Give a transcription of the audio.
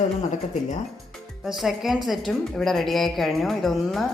ഒന്നും നടക്കത്തില്ല. അപ്പോൾ സെക്കൻഡ് സെറ്റും ഇവിടെ റെഡിയായി കഴിഞ്ഞു. ഇതൊന്ന്